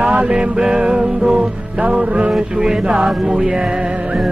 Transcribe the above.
Lembrando do rancho e das mulheres.